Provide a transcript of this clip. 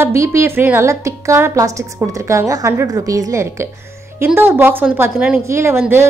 BBA free நல்லா திக்கான plastics கொடுத்துருக்காங்க. 100 ருபீஸில் இருக்குது. இந்த ஒரு பாக்ஸ் வந்து பார்த்தீங்கன்னா நீங்கள் கீழே வந்து